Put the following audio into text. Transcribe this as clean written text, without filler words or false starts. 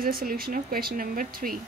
The solution of question number 3.